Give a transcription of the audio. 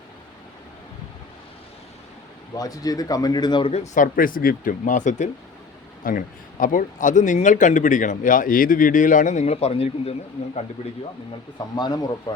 Watch ചെയ്ത് comment ഇടുന്നവർക്ക് surprise ഗിഫ്റ്റും മാസത്തിൽ അങ്ങനെ. അപ്പോൾ അത് നിങ്ങൾ കണ്ടുപിടിക്കണം. ഏത് വീഡിയോയിലാണ് നിങ്ങൾ പറഞ്ഞിരിക്കുന്നതെന്ന് നിങ്ങൾ കണ്ടുപിടിക്കുക. നിങ്ങൾക്ക് സമ്മാനം ഉറപ്പാണ്.